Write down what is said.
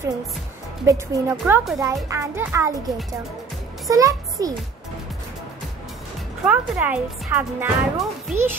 Difference between a crocodile and an alligator. So let's see. Crocodiles have narrow V.